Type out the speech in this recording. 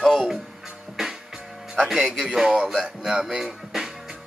Oh, I can't give you all that, you know what I mean?